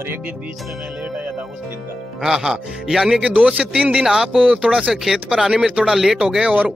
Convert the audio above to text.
और एक दिन बीच में मैं लेट आया था उस दिन का। हाँ हाँ, यानी कि 2 से 3 दिन आप थोड़ा सा खेत पर आने में थोड़ा लेट हो गए और।